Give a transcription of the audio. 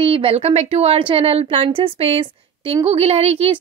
Welcome back to our channel plants space. Tinku Gilhari की।